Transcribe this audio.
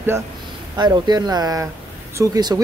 Nữa. Đây, đầu tiên là Suzuki Swift.